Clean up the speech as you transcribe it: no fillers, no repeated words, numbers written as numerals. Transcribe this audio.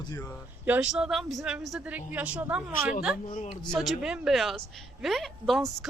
Ya. Yaşlı adam, bizim önümüzde direkt bir yaşlı adam vardı. Yaşlı adamlar vardı Saçı ya. bembeyaz ve dans.